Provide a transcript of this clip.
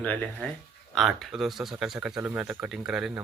आले आहे 8. तर दोस्त, सकाळ सकाळ चालू मी आता कटिंग करायला.